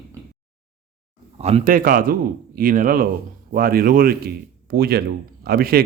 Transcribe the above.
అంతేకాదు, ఈ నెలలో వారిరువురికి పూజలు, అభిషేకాలు.